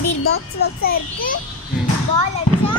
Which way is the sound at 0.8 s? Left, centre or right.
Left.